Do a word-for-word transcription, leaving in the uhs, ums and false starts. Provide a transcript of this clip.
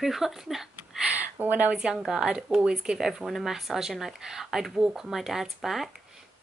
Everyone now. When I was younger, I'd always give everyone a massage and like I'd walk on my dad's back.